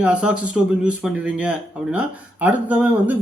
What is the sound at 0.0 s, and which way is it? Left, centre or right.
Speech, centre.